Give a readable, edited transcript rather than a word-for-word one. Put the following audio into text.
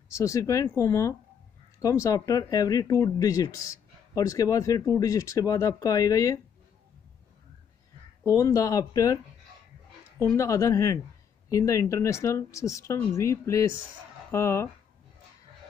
Subsequent comma comes after every two digits, और इसके बाद फिर टू डिजिट्स के बाद आपका आएगा ये। On the other hand, in the international system we place a